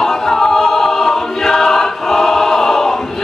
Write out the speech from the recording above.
Komm, ja, komm.